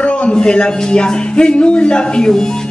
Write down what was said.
Fronte la via e nulla più.